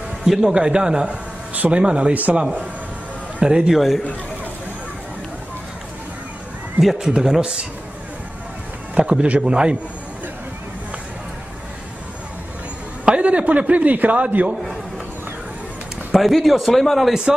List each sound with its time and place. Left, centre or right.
0.2 s a man's voice: centre
1.0 s a sound: right
1.7 s speech: right
3.3 s a man's voice: centre
3.7 s a man's voice: centre
6.8 s a man's voice: centre
7.1 s a man's voice: centre
9.0 s a sound: right
9.4 s speech: centre
13.0 s a sound: right
14.2 s speech: right
16.1 s a man's voice: centre